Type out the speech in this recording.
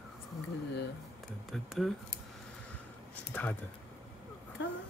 这个是哒哒哒，是他的。他吗？